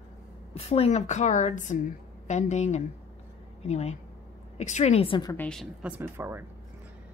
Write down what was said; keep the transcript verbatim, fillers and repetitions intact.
Fling of cards and bending and anyway, extraneous information. Let's move forward.